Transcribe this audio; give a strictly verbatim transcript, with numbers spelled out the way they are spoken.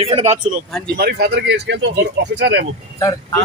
एक मिनट बात सुनो, हाँ जी। तुम्हारी फादर की एज के हैं तो और ऑफिसर है वो। सर।